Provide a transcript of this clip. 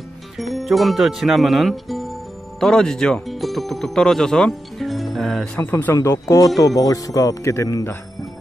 조금 더 지나면은 떨어지죠. 뚝뚝뚝뚝 떨어져서 상품성도 없고 또 먹을 수가 없게 됩니다.